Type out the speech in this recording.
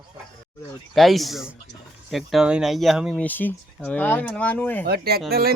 Guys, tractor લઈને આવી ગયા અમે મેસી હવે. ટ્રેક્ટર લઈને.